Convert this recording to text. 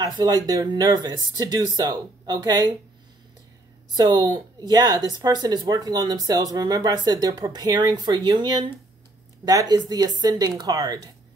I feel like they're nervous to do so, okay? So, yeah, this person is working on themselves. Remember I said they're preparing for union? That is the ascending card.